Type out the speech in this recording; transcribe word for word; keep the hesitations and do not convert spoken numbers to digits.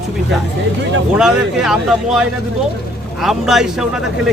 সুবিধা। ওনাদেরকে আমরা মোয়াইনা দিব, আমরা এসে ওনাদেরকে।